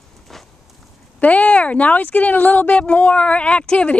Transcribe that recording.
There, now he's getting a little bit more activity.